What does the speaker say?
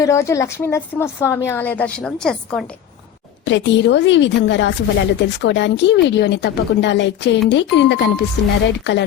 రోజు లక్ష్మీ నరసింహస్వామి ఆలయ దర్శనం చేసుకోండి. ప్రతిరోజు ఈ విధంగా రాశి ఫలాలు తెలుసుకోవడానికి వీడియోని తప్పకుండా లైక్ చేయండి. క్రింద కనిపిస్తున్న రెడ్ కలర్